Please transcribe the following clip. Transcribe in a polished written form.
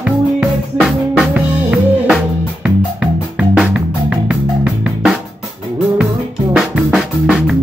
Oh yes, in the way. When I'm talking to you.